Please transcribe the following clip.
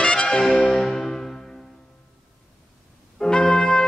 (no speech)